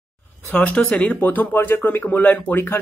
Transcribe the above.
ষষ্ঠ শ্রেণীর প্রথম পর্যায়ক্রমিক মূল্যায়ন পরীক্ষার।